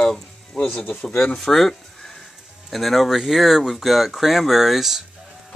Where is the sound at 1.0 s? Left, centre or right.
Left.